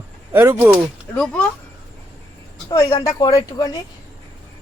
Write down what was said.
এ রূপু, রূপু, ওই গানটা করো একটুখানি।